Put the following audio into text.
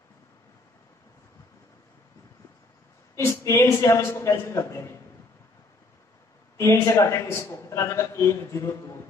इस 3 से हम इसको कैंसिल कर देंगे, 3 से काटेंगे इसको, कितना जाएगा 1 0 2।